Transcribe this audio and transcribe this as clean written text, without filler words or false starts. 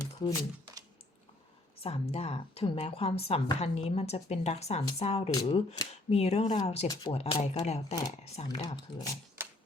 ขึ้น สามดาบ ถึงแม้ความสัมพันธ์นี้มันจะเป็นรักสามเศร้าหรือมีเรื่องราวเจ็บปวดอะไรก็แล้วแต่สามดาบคืออะไร?